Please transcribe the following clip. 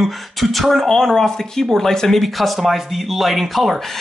to turn on or off the keyboard lights and maybe customize the lighting color.